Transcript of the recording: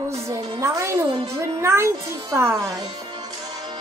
995.